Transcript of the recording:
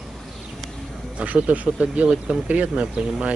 А что-то делать конкретное, понимаете.